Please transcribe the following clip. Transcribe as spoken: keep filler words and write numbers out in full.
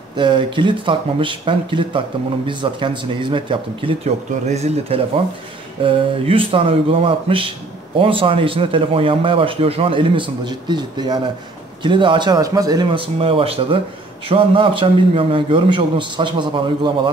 E, kilit takmamış. Ben kilit taktım bunun, bizzat kendisine hizmet yaptım. Kilit yoktu. Rezilli telefon. E, yüz tane uygulama atmış. on saniye içinde telefon yanmaya başlıyor. Şu an elim ısındı ciddi ciddi yani. Kilidi açar açmaz elim ısınmaya başladı. Şu an ne yapacağım bilmiyorum yani, görmüş olduğunuz saçma sapan uygulamalar.